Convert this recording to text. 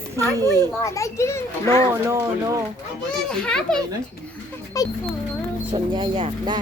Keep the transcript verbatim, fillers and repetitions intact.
Ugly one. I didn't No, no, no. I didn't have it. I ส่วนยายอยากได้